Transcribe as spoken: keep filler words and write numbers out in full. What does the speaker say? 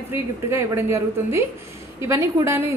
Free గిఫ్ట్గా ఇవ్వడం జరుగుతుంది. ఇవన్నీ కూడాను.